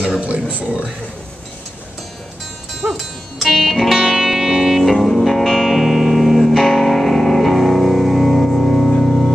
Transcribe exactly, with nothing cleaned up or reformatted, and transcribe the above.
Never played before.